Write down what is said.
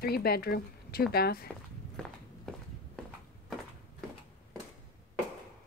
3 bedroom, 2 bath.